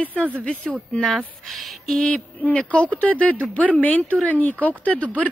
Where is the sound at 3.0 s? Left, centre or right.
Left.